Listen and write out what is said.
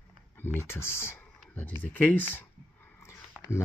meters. That is the case.